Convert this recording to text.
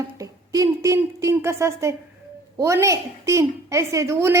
तीन तीन तीन कसं असतंय? ओ नाही, तीन ऐसे ऊ.